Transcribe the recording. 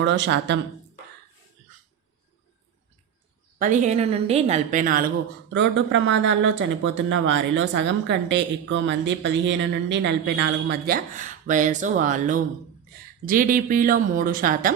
3%. 15 నుండి 44. రోడ్డు ప్రమాదాల్లో చనిపోతున్న వారిలో సగం కంటే ఎక్కువ మంది 15 నుండి 44 మధ్య వయసు వాళ్ళు. జీడిపిలో 3%.